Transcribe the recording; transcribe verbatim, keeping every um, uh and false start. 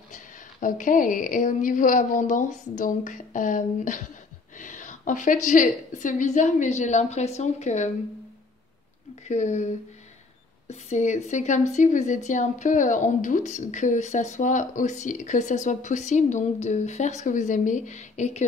Ok, et au niveau abondance, donc, euh, en fait, j'ai- c'est bizarre, mais j'ai l'impression que, que c'est, c'est comme si vous étiez un peu euh, en doute que ça soit aussi, que ça soit possible donc de faire ce que vous aimez et que